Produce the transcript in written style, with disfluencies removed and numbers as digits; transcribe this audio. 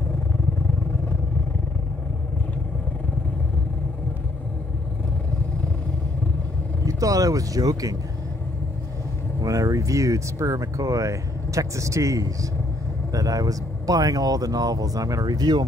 You thought I was joking when I reviewed Spur McCoy Texas Teas, that I was buying all the novels and I'm going to review them.